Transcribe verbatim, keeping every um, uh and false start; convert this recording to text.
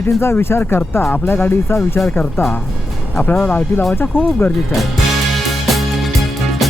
लाईटींचा विचार करता, आपल्या गाडीचा विचार करता आपल्याला लाईटी लावायच्या खूप गरजेच्या आहे.